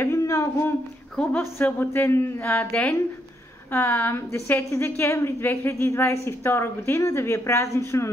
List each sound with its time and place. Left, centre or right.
0.0 s a sound: left
1.3 s a woman's voice: left
4.3 s a woman's voice: left